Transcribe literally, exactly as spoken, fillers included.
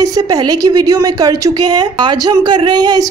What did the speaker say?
इससे पहले की वीडियो में कर चुके हैं। आज हम कर रहे हैं इस।